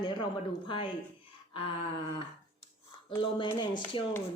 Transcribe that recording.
เดี๋ยวเรามาดูไพ่Romance Angel.